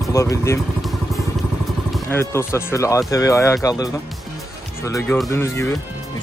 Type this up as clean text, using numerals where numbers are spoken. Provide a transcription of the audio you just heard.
Bulabildiğim. Evet dostlar, şöyle ATV'yi ayağa kaldırdım. Şöyle gördüğünüz gibi.